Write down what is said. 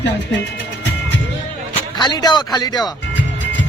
हस्ते. खाली ठेवा, खाली ठेवा.